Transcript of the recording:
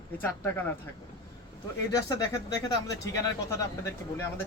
এই চারটা কালার থাকবে। তো এই ড্রেসটা দেখাতে দেখাতে আমাদের ঠিকানার কথাটা আপনাদেরকে বলি। আমাদের